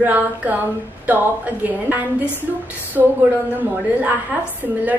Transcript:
Bra come top again, and this looked so good on the model. I have similar